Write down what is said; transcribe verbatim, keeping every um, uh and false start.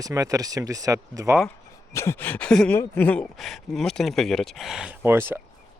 Метр сімдесят два. Ну, ну, можете не повірити. Ось.